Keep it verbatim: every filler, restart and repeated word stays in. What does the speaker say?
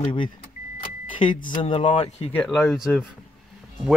With kids and the like, you get loads of